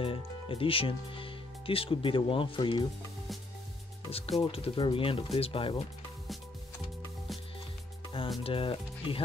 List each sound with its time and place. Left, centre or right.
0.0 s speech: left
4.4 s speech: left
8.2 s speech: left